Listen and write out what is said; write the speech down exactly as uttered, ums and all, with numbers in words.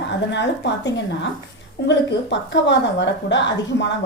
அதனால் பார்த்தீங்கன்னா உங்களுக்கு பக்கவாதம் வரக்கூட அதிகமான.